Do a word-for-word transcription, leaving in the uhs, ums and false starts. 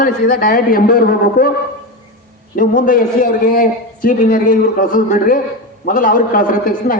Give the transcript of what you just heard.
ಸೀದಾ direct M D ಅವ್ರಿಗೆ ಹೋಗ್ಬೇಕು. ನೀವು ಮುಂದೆ ಎಸ್ ಸಿ ಅವ್ರಿಗೆ, ಚೀಫ್ ಇಂಜಿನಿಯರ್ಗೆ ಇವ್ರು ಕಳ್ಸೋದು ಬಿಡ್ರಿ, ಮೊದಲು ಅವ್ರಿಗೆ ಕಳ್ಸ್ರಿ ತಕ್ಷಣ.